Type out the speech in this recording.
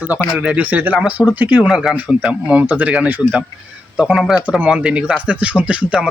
তখন রেডিও ছেড়ে দিলে আমরা ছোটো থেকেই ওনার গান শুনতাম, মমতাজের গানই শুনতাম। তখন আমরা এতটা মন দিইনি, কিন্তু আস্তে আস্তে শুনতে শুনতে।